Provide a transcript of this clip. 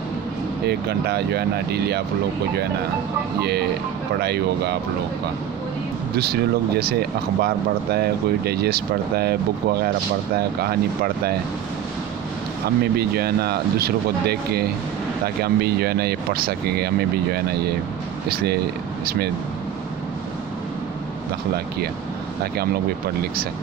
1 घंटा जो है ना डेली आप लोग को जो है ना ये पढ़ाई होगा आप लोगों का। दूसरे लोग जैसे अखबार पढ़ता है, कोई डाइजेस्ट पढ़ता है, बुक वगैरह पढ़ता है, कहानी पढ़ता है, हमें भी जो है ना दूसरों को देख के ताकि हम भी जो है ना ये पढ़ सकेंगे, हमें भी जो है ना ये इसलिए इसमें दाखिला किया ताकि हम लोग भी पढ़ लिख सकें।